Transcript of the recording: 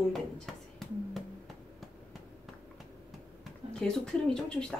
도움되는 자세. 계속 트름이 조금씩.